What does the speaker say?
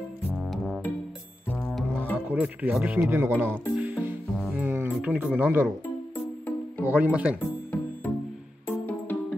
まあ、これはちょっと焼けすぎてんのかな。とにかくなんだろう。わかりません。